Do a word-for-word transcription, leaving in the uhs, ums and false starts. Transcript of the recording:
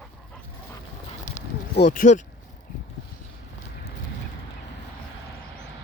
Otur.